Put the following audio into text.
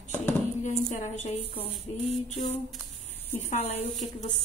Compartilha, interage aí com o vídeo. Me fala aí o que que você